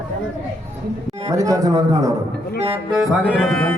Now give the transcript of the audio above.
ಮಲ್ಲಿಕಾರ್ಜುನ ವಗ್ನಾಳ್ ಅವರು ಸ್ವಾಗತ ಮತ್ತು.